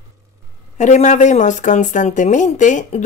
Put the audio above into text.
Removemos constantemente.